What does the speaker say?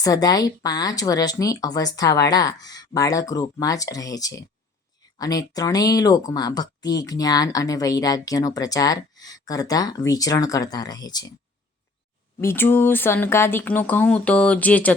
સદાય 5 વર્ષની અવસ્થાવાળા બાળક રૂપમાં જ રહે છે અને ત્રણેય લોકમાં ભક્તિ, જ્ઞાન અને વૈરાગ્યનો પ્રચાર કરતા વિચરણ કરતા રહે છે. બીજું સનકાદિકનું કહું તો જે.